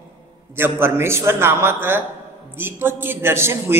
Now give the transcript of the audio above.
जब परमेश्वर नामक दीपक के दर्शन हुए।